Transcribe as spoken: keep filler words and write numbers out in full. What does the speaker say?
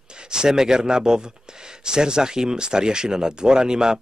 Semeger Nabov, Serzahim, starješina nad dvoranima,